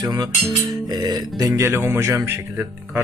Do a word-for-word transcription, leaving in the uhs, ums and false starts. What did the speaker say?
E, dengeli, homojen bir şekilde.